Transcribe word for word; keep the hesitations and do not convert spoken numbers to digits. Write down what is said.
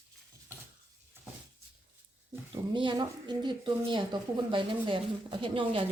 ตัวเมียเนาะเอ็นยืดตัวเมียตัวผู้มันใบแหลมๆเอาเฮ็ดย่องยา